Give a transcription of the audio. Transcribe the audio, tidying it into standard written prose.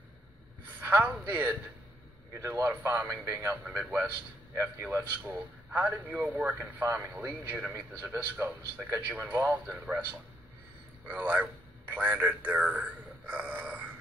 How did, you did a lot of farming being out in the Midwest after you left school. How did your work in farming lead you to meet the Zbyszkos that got you involved in the wrestling? Well, I planted their